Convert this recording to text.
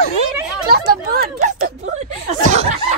Close the boot! Close the boot!